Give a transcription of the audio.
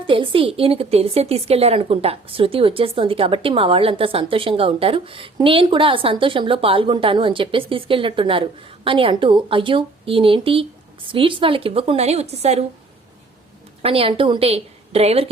తెలిసి ఈయనకు తెలిసే తీసుకెళ్లారనుకుంటా. శృతి వచ్చేస్తుంది కాబట్టి మా వాళ్ళంతా సంతోషంగా ఉంటారు, నేను కూడా ఆ సంతోషంలో పాల్గొంటాను అని చెప్పేసి తీసుకెళ్ళినట్టున్నారు అని అంటూ, అయ్యో ఈయనేంటి స్వీట్స్ వాళ్ళకి ఇవ్వకుండానే వచ్చేసారు అని అంటూ ఉంటే డ్రైవర్కి.